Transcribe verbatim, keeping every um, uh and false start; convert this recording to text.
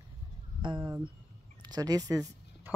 Um, so this is